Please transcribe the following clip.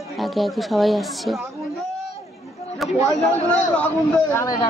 একে একে সবাই আসছে।